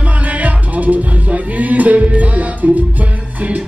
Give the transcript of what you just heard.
Malè-a. Bravo, sa rivé, a tout prensip.